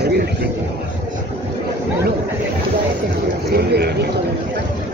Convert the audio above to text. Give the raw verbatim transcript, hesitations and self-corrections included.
Muy bien.